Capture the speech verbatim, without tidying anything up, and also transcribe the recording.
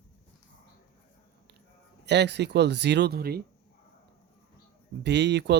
X equal zero ধরি, V equal.